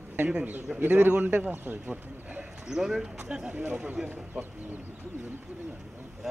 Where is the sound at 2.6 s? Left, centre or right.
Centre.